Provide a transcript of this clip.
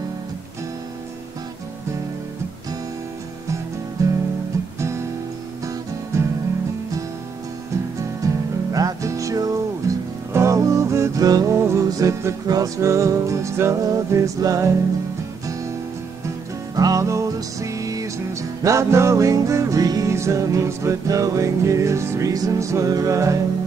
The life he chose over those at the crossroads of his life, to follow the seasons, not knowing the reasons, but knowing his reasons were right.